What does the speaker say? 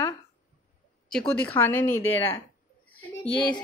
चीकू दिखाने नहीं दे रहा है। ये।